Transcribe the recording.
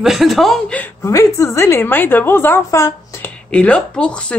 Donc, vous pouvez utiliser les mains de vos enfants. Et là, pour